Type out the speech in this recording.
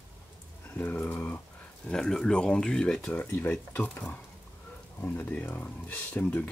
Le rendu, il va être top. On a des systèmes de